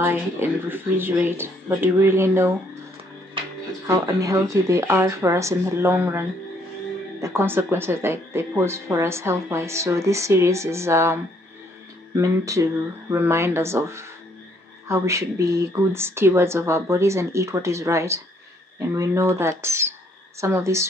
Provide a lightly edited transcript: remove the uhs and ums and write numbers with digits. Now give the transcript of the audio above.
Buy and refrigerate, but do you really know how unhealthy they are for us in the long run, the consequences that they pose for us health-wise? So this series is meant to remind us of how we should be good stewards of our bodies and eat what is right. And we know that some of these